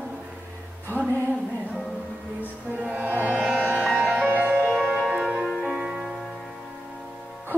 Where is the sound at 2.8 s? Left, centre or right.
Right.